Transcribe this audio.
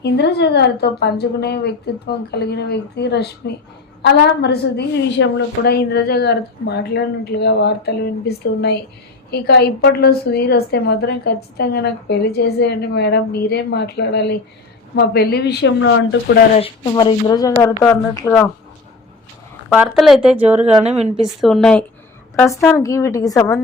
ఇంద్రజ గారితో పంచుకునే వ్యక్తిత్వం కలిగిన వ్యక్తి రష్మి. అలా మరి సుధీర్ విషయంలో కూడా ఇంద్రజ గారితో మాట్లాడినట్లుగా వార్తలు వినిపిస్తున్నాయి. ఇక ఇప్పట్లో సుధీర్ వస్తే మాత్రం ఖచ్చితంగా నాకు పెళ్లి చేసేయండి మేడం, మీరే మాట్లాడాలి మా పెళ్లి విషయంలో అంటూ కూడా రష్మి మరి ఇంద్రజ గారితో అన్నట్లుగా వార్తలు అయితే జోరుగానే వినిపిస్తూ ఉన్నాయి. ప్రస్తుతానికి వీటికి సంబంధించి.